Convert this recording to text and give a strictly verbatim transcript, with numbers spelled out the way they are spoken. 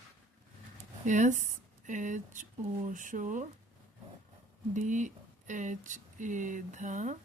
S H O show, D H A ಧ.